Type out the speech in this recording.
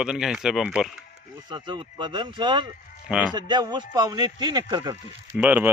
उत्पादन घ्यायचं आहे बंपर. ऊसाचं उत्पादन सर, मी सध्या ऊस 2.75 एकर करतोय. बर बर.